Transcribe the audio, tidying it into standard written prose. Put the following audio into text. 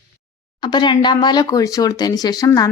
അപ്പോൾ രണ്ടാം പാലൊക്കെ ഒഴിച്ചു കൊടുത്തതിന് ശേഷം.